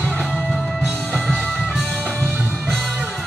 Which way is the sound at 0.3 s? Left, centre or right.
Centre.